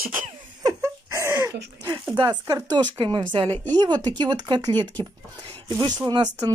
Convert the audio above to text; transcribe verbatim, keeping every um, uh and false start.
Картошкой. Да, с картошкой мы взяли. И вот такие вот котлетки. И вышло у нас.